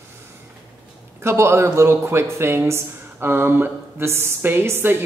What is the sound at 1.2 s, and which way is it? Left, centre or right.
Speech, right.